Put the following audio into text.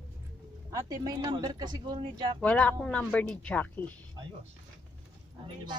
Ate, may number ka siguro ni Jackie. Wala akong number ni Jackie. Ayos. Ano?